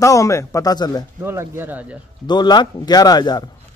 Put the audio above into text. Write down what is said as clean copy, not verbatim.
बताओ हमें पता चले। 2,11,000। 2,11,000।